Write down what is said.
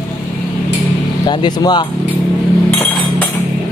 Ganti semua.